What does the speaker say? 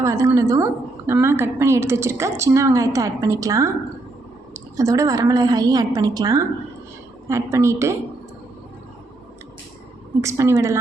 வதங்கினதும் நம்ம கட் பண்ணி எடுத்து வச்சுருக்க சின்ன வெங்காயத்தை ஆட் பண்ணிக்கலாம். அதோட வரமிளகாயும் ஆட் பண்ணிக்கலாம். ஆட் பண்ணிவிட்டு மிக்ஸ் பண்ணி விடலாம்.